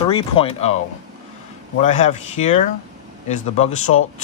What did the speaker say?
3.0. What I have here is the Bug Assault